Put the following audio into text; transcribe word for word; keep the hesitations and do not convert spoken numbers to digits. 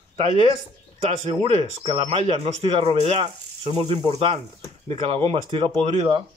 Talles, t'assegures que la malla no estiga rovellà, això és molt important, ni que la goma estiga podrida.